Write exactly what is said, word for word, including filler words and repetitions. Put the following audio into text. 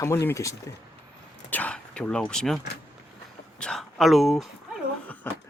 사모님이 계신데, 자, 이렇게 올라와 보시면, 자, Hallo.